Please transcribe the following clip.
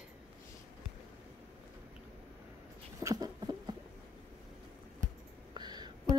What